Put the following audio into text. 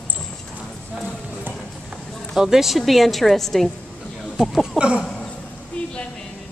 Oh, this should be interesting. He's left-handed.